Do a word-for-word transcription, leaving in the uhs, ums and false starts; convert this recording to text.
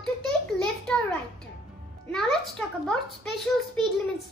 To take left or right turn. Now let's talk about special speed limits.